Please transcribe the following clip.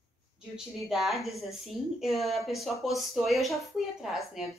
De utilidades, assim, a pessoa postou e eu já fui atrás, né, do